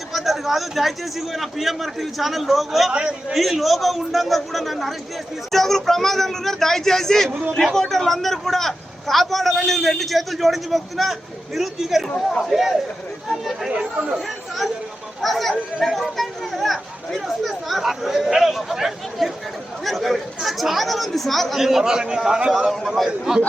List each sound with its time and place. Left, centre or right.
0.1 s a man's voice: centre
2.9 s speech: right
3.3 s a man's voice: centre
7.3 s a man's voice: right
7.5 s a man's voice: centre
13.7 s speech: centre
14.2 s a man's voice: centre